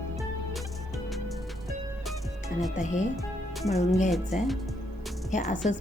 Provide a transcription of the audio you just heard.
आणि आता हे मळून घ्यायचं आहे. हे असंच.